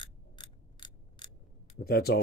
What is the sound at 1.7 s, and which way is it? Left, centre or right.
Speech, left.